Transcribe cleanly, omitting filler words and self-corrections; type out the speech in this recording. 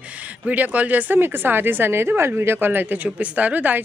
Video call చేస్తే మీకు సారీస్ అనేది వాళ్ళు వీడియో కాల్ అయితే చూపిస్తారు.